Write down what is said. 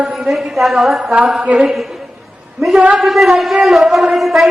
लिहिले की त्या गावात काम केले किती. मी जेव्हा तिथे जायचे, लोक म्हणायचे, ताई.